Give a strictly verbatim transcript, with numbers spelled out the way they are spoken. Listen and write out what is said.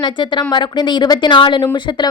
நட்சத்திரம் வரக்கூடிய இந்த இருபத்தி நாலு நிமிஷத்துல.